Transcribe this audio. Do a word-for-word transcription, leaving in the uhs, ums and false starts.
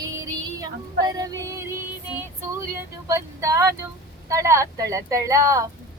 ಏರಿ ಅಂಬರವೇರಿನೇ ಸೂರ್ಯನು ಬಂದಾನು ತಳ ತಳ ತಳ.